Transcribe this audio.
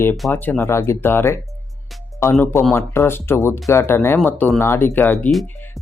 ಭಾಜನರಾಗಿದ್ದಾರೆ. ಅನುಪಮ ಟ್ರಸ್ಟ್ ಉದ್ಘಾಟನೆ ಮತ್ತು ನಾಡಿಗಾಗಿ.